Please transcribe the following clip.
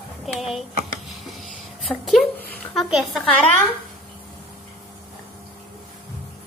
Oke. Sekian. Oke, sekarang.